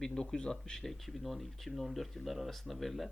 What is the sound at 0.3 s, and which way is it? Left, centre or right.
Speech, centre.